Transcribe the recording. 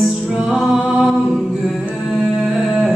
Stronger.